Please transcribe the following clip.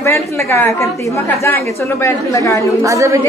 Belt लगाया करती, मैं कहा जाएंगे, चलो बेल्ट लगा लूंगी। आजा बेटी।